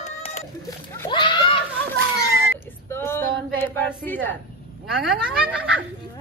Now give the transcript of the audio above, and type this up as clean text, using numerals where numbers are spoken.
Stone, paper, scissors. Nga, nga, nga, nga, nga, nga.